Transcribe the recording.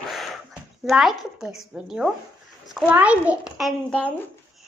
Like this video, subscribe it, and then.